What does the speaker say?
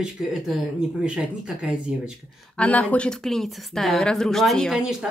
Это не помешает никакая девочка. Она хочет вклиниться в стаю, да, разрушить но они, ее. Конечно,